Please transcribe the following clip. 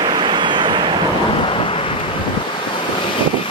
(no speech)